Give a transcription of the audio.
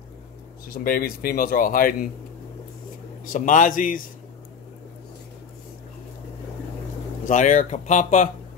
See some babies, the females are all hiding. Some Mozzies. Zaire Kapapa.